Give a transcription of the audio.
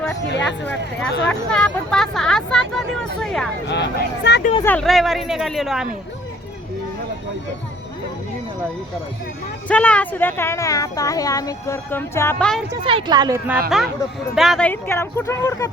सुरुवात केली असं वाटतंय, असं वाटतं आपण 5, आज सातवा दिवस आहे या. 7 दिवस झाले, रविवारी निघालेलो आम्ही. चला, असू द्या, काय नाही. आता आहे आम्ही करकंबच्या बाहेरच्या साईडला आलोय ना आता. दादा इतक्या लांब कुठून हुडकत.